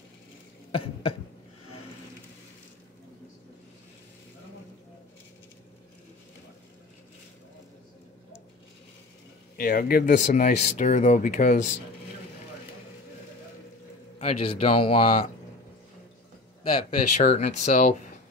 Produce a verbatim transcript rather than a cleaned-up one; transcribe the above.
Yeah, I'll give this a nice stir though, because I just don't want that fish hurting itself.